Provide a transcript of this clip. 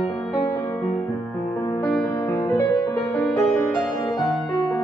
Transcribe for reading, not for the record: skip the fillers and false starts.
(no speech)